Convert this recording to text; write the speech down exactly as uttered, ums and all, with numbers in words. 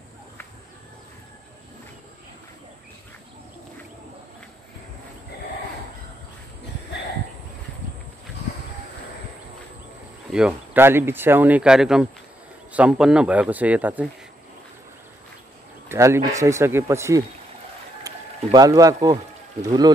यो टाली बिछ्याउने कार्यक्रम सम्पन्न भएको छ। यता चाहिँ टाली बिछ्याइसकेपछि बालुवाको धुलो।